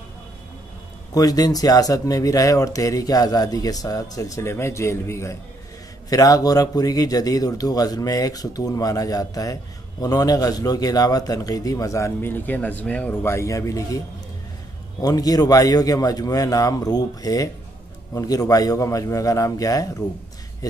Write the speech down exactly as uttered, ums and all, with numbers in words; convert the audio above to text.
कुछ दिन सियासत में भी रहे और तहरीक आज़ादी के साथ सिलसिले में जेल भी गए। फ़िराक गोरखपुरी की जदीद उर्दू गज़ल में एक सुतून माना जाता है। उन्होंने गज़लों के अलावा तनक़ीदी मज़ामीन भी लिखे, नज़में और रुबाइयाँ भी लिखी। उनकी रुबाइयों के मजमुए नाम रूप है। उनकी रुबाइयों का मजमुए का नाम क्या है? रूप।